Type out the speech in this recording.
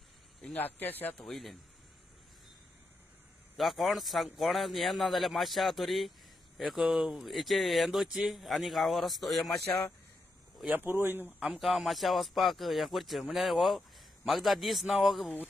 हिंगा आख्खें शेत वयलें. कोण सांग कोण हें ना जाल्यार मातशा तरी एक हेचे हें दवरची आनी हो रस्तो हे मातशा हें पुरवयन आमकां मातशा वचपाक हें करचें. म्हणजे हो म्हाका दीस ना हो.